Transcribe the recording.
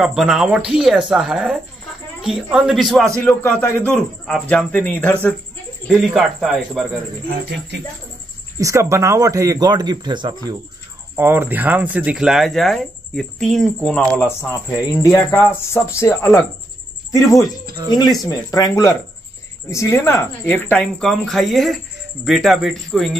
बनावट ही ऐसा है कि अंधविश्वासी लोग कहता है कि दूर, आप जानते नहीं, इधर से डेली काटता है एक बार करके। हाँ, ठीक ठीक। इसका बनावट है, ये गॉड गिफ्ट है साथियों। और ध्यान से दिखलाया जाए, ये तीन कोना वाला सांप है, इंडिया का सबसे अलग त्रिभुज, इंग्लिश में ट्रायंगुलर। इसीलिए ना एक टाइम कम खाइए, बेटा बेटी को इंग्लिश।